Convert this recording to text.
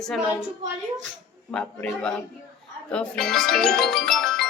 બાપરે બાપ. તો ફ્રેન્ડ્સ.